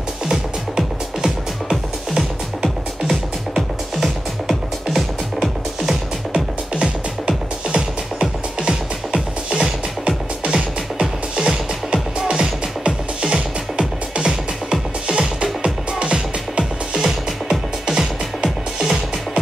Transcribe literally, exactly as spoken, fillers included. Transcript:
(no speech)